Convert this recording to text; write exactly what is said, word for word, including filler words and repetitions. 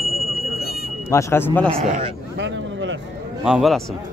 Mana shu qaysini bolasida? Mana buni bolasi. Mana bolasimi?